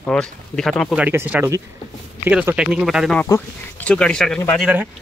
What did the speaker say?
और दिखाता हूँ आपको गाड़ी कैसे स्टार्ट होगी। ठीक है दोस्तों, टेक्निक में बता देता हूँ आपको। जो गाड़ी स्टार्ट करने के बाद इधर है।